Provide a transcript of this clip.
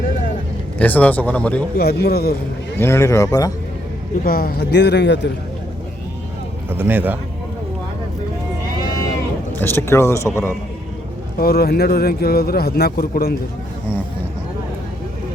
ಎಷ್ಟದಾವ ಸೌಕರ ಮರಿ? ಈಗ 13 ಅದಾವ ರೀ. ಏನು ಹೇಳಿರಿ ವ್ಯಾಪಾರ? ಈಗ 15 ಹಂಗೆ ಹೇಳ್ತೀರಿ. 15? ಎಷ್ಟು ಕೇಳೋದು ಸೌಕರ ಅವರು? ಅವರು 12 ಹಂಗೆ ಕೇಳಿದ್ರೆ 14 ಕೊಡಂದ್ರಿ. ಹ್ಞೂ ಹ್ಞೂ.